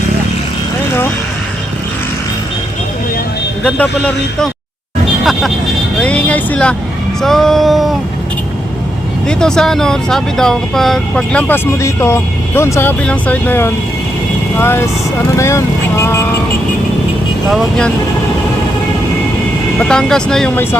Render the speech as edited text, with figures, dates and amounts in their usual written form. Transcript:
Ayun oh. Ang ganda pala rito. Maingay sila. So, dito sa ano, sabi daw, kapag paglampas mo dito, doon sa kabilang side na yon, is ano na yon, tawag niyan, Batangas na yung may.